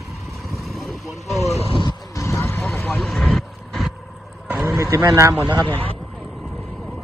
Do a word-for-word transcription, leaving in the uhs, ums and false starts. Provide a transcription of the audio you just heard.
อันนี้มีแต่แม่น้ำหมดนะครับเนี่ย